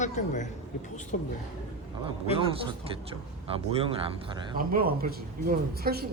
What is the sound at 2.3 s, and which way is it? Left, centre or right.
Speech, centre.